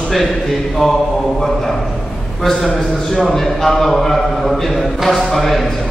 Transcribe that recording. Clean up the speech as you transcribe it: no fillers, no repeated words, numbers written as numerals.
Aspetti o quant'altro. Questa amministrazione ha lavorato nella piena trasparenza.